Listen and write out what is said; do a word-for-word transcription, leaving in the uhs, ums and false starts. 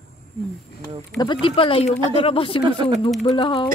Hmm. Dapat di palayo mo dara ba si masunog balahaw.